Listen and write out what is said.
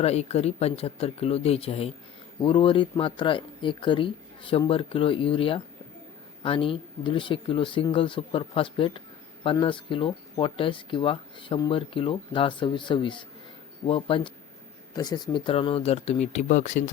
एकरी 75 किलो द्यायची आहे. उर्वरित मात्रा एकरी 100 किलो युरिया आणि 150 kilo single super phosphate, 50 kilo potash किंवा 100 किलो 10-26-26 व तसेच मित्रांनो, जर तुम्ही ठिबक सिंचन.